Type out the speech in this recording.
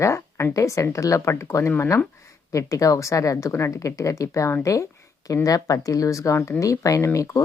అంటే సెంటర్లో పట్టుకొని మనం గట్టిగా ఒకసారి అద్దుకున్నట్టు గట్టిగా తిప్పామంటే కింద పత్తి లూజ్గా ఉంటుంది, పైన మీకు.